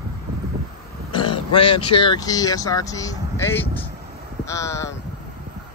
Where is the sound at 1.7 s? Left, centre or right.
Centre.